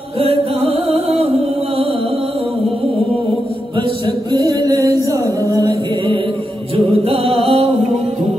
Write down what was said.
गदा हुआ हूँ, बशक्ल ज़ाहिर जुदा हूँ।